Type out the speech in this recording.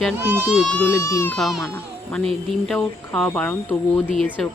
কিন্তু এগরোলের ডিম খাওয়া মানা, মানে ডিমটাও খাওয়া বারণ, তবুও দিয়েছে।